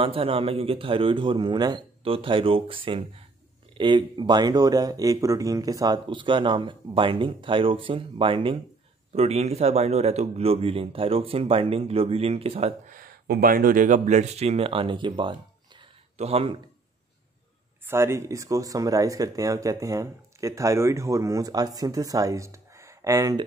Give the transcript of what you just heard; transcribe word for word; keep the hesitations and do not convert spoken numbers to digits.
सा नाम है क्योंकि थायराइड हार्मोन है तो थायरोक्सिन एक बाइंड हो रहा है एक प्रोटीन के साथ, उसका नाम binding, thyroxine binding protein के साथ बाइंड हो रहा है तो globulin, thyroxine binding globulin के साथ वो बाइंड हो जाएगा ब्लड स्ट्रीम में आने के बाद। तो हम सारी इसको समराइज़ करते हैं और कहते हैं कि thyroid hormones are synthesized and।